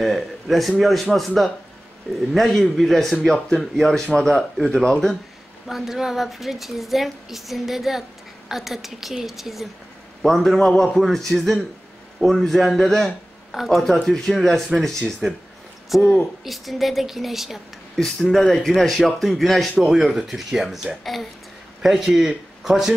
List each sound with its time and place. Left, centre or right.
0.0 s a woman's voice: centre
5.7 s a woman's voice: centre
15.9 s a woman's voice: centre
19.8 s a woman's voice: centre
22.1 s speech: right
22.6 s speech: centre